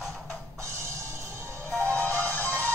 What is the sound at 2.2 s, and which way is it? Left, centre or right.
Music, left.